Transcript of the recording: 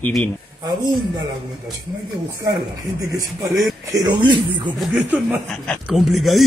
Y vino. Abunda la documentación, hay que buscarla, gente que sepa leer jeroglíficos, porque esto es más complicadísimo.